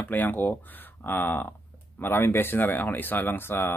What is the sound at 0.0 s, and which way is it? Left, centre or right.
Speech, left.